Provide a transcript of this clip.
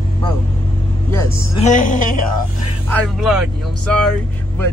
Bro, yes. I'm vlogging. I'm sorry, but.